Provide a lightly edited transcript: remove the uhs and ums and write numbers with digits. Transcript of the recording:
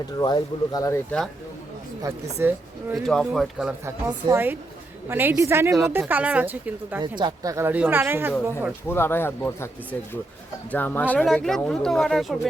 এটা royal blue colour এটা থাকতেছে, এটা off white colour থাকতেছে। অফ হোয়াইট, মানে এই ডিজাইনের মধ্যে কালার আছে কিন্তু দেখেন। চারটা কালারই অনেক সুন্দর। হ্যাঁ, ফুল 2.5 হাত বহর থাকতেছে একদম। জামা, ভালো লাগলে দ্রুত অর্ডার করবেন।